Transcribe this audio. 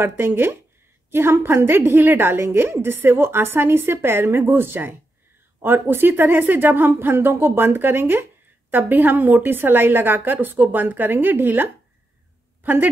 बरतेंगे कि हम फंदे ढीले डालेंगे जिससे वो आसानी से पैर में घुस जाएं। और उसी तरह से जब हम फंदों को बंद करेंगे तब भी हम मोटी सलाई लगाकर उसको बंद करेंगे, ढीला फंदे।